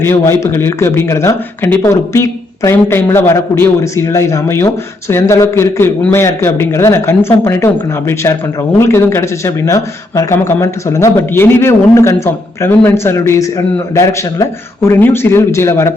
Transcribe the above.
நிறைய வாய்ப்புகள் இருக்குது அப்படிங்கிறதான். கண்டிப்பாக ஒரு பீக் ப்ரைம் டைமில் வரக்கூடிய ஒரு சீரியலாக இது அமையும். ஸோ எந்த அளவுக்கு இருக்குது, உண்மையாக இருக்குது அப்படிங்கிறத நான் கன்ஃபார்ம் பண்ணிவிட்டு உங்களுக்கு நான் அப்டேட் ஷேர் பண்ணுறேன். உங்களுக்கு எதுவும் கிடைச்சிச்சு அப்படின்னா மறக்காம கமெண்ட் சொல்லுங்கள். பட் எனிவே ஒன்று கன்ஃபார்ம், பிரவீன் மேனன் சாருடைய டைரக்ஷனில் ஒரு நியூ சீரியல் விஜயில வர.